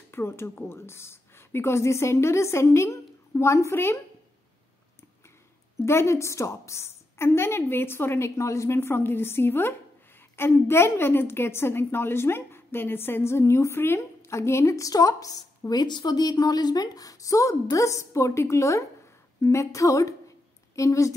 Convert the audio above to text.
protocols, because the sender is sending one frame, then it stops and then it waits for an acknowledgement from the receiver, and then when it gets an acknowledgement, then it sends a new frame, again it stops, waits for the acknowledgement. So this particular method in which